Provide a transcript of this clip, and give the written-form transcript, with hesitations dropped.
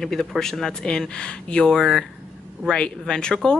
To be the portion that's in your right ventricle.